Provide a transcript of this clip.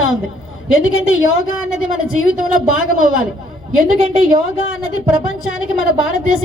ఉంది. ఎందుకంటే యోగా అన్నది మన జీవితంలో భాగం అవ్వాలి. ఎందుకంటే యోగా అన్నది ప్రపంచానికి మన భారతదేశం.